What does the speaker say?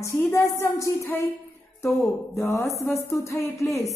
પછી 10 ચમચી થઈ, તો 10 વસ્તુ થઈ એટલે.